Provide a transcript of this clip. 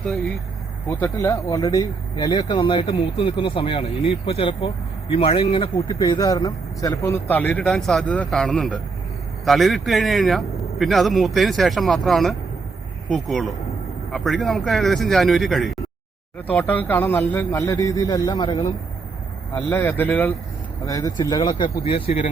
ഈ പൂത്തട്ടില്ല, ഓൾറെഡി ഇലയൊക്കെ നന്നായിട്ട് മൂത്ത് നിൽക്കുന്ന സമയമാണ്. ഇനിയിപ്പോൾ ചിലപ്പോൾ ഈ മഴ ഇങ്ങനെ കൂട്ടി പെയ്ത കാരണം ചിലപ്പോൾ ഒന്ന് തളിരിടാൻ സാധ്യത കാണുന്നുണ്ട്. തളിരിട്ട് കഴിഞ്ഞ് കഴിഞ്ഞാൽ പിന്നെ അത് മൂത്തതിന് ശേഷം മാത്രമാണ് പൂക്കുകയുള്ളൂ. അപ്പോഴേക്കും നമുക്ക് ഏകദേശം ജാനുവരി കഴിയും. തോട്ടമൊക്കെ കാണാൻ നല്ല നല്ല രീതിയിൽ എല്ലാ മരങ്ങളും നല്ല എതലുകൾ, അതായത് ചില്ലകളൊക്കെ പുതിയ ശിഖരങ്ങൾ.